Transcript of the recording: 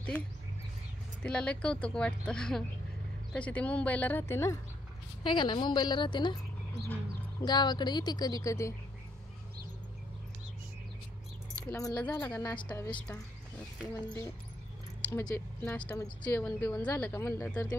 ती तिला लय कौतुक वाटतं. तशी ती मुंबईला राहते ना, हे का ना, मुंबईला राहते ना, गावाकडे येते कधी कधी. तिला म्हणलं झाला का नाश्ता बिष्टा, तर ती म्हणली म्हणजे नाश्ता म्हणजे जेवण बिवण झालं का म्हणलं, तर ती.